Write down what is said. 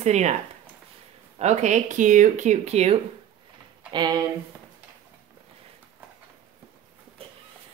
Sitting up. Okay, cute, cute, cute. And